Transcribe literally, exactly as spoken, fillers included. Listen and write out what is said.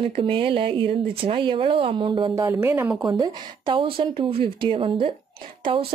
மேலே இருந்துச்சுன்னா எவ்வளோ அமௌண்ட் வந்தாலுமே நமக்கு வந்து thousand two fifty வந்து தௌசண்ட்.